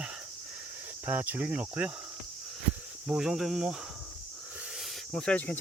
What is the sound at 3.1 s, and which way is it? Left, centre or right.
Speech, centre.